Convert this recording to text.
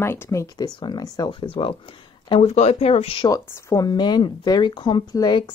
Might make this one myself as well. And we've got a pair of shorts for men, very complex.